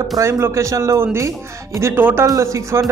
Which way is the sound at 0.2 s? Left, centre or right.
Right.